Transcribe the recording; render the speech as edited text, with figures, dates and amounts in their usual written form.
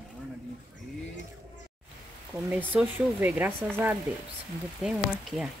Começou a chover, graças a Deus. Ainda tem um aqui, ó.